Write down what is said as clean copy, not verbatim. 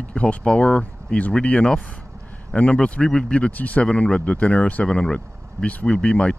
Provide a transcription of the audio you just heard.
Horsepower is really enough. And number three will be the T700, the Tenere 700. This will be my